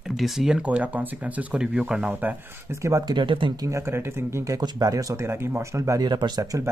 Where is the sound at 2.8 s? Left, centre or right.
Right.